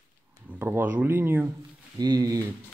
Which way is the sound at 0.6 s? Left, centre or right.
Right.